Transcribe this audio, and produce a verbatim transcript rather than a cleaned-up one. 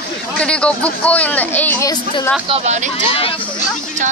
그리고 묶고 있는 A 게스트는 아까 말했죠? 자.